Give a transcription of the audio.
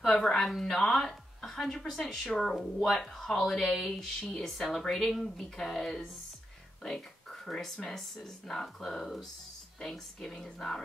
However, I'm not 100% sure what holiday she is celebrating because like Christmas is not close, Thanksgiving is not.